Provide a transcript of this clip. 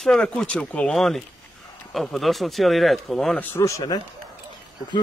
Sve ove kuće u koloni, pa doslovno cijeli red kolona srušene.